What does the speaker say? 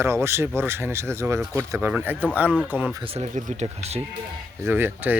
তারা অবশ্যই বড় শাহিনের সাথে যোগাযোগ করতে পারবেন। একদম আনকমন ফ্যাসিলিটি দুইটা খাসি, এই যে ওই একটা।